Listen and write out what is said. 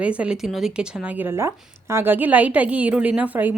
ರೈಸಲ್ಲಿ ತಿನ್ನೋದಕ್ಕೆ ಚೆನ್ನಾಗಿರಲ್ಲ. ಹಾಗಾಗಿ ಲೈಟಾಗಿ ಈರುಳ್ಳಿನ ಫ್ರೈ.